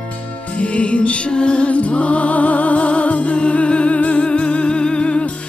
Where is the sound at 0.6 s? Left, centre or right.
Left.